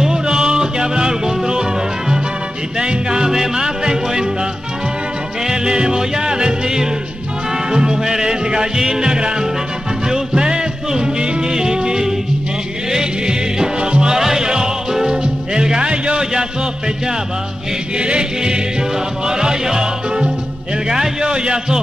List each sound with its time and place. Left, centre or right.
0.0 s music: right
5.5 s music: right
14.1 s music: centre
15.2 s speech: right
17.9 s chant: right
19.2 s music: right
21.2 s music: right